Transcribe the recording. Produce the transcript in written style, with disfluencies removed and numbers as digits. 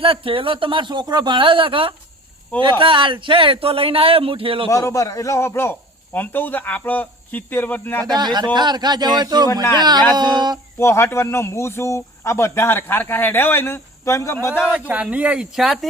એટલે થેલો તમારો છોકરો ભણે છે કા? એટલે હાલ છે એ તો લઈને આવ્યો હું ઠેલો તો. બરોબર, એટલે હોભળો, આમ તો હું છે, આપણો 70 વર્ષના તમે છો, બધા હરખા હરખા જવાય તો 80 વર્ષના મજા આર્યા છે, આવે. 65 વર્ષનો હું છું, આ બધા હરખા હરખા હેડ્યા હોય ને તો એમ કે મજા આવે. શાની ઈચ્છા હતી.